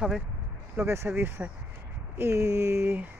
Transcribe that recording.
Saber lo que se dice. Y